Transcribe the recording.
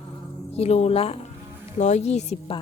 กิโลละ 120 บาท